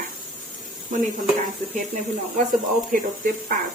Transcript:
มื้อนี้ค่อนข้างสิเผ็ดเนี่ยพี่น้องว่าสิบ่เอาเผ็ดออกเจ็บปาก